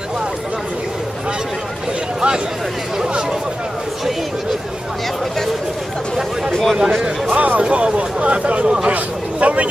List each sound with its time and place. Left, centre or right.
3.1 s a man's voice: centre
6.5 s speech: centre
7.0 s speech: right
7.6 s a man's voice: right
8.9 s speech: right